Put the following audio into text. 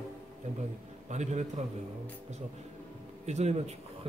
양반이 많이 변했더라고요. 그래서 예전에는 쭉.